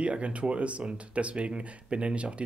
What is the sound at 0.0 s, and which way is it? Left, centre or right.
Speech, right.